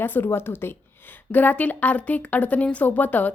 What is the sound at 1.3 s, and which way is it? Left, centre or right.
A woman's voice, left.